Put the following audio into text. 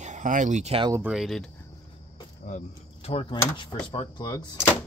Highly calibrated torque wrench for spark plugs.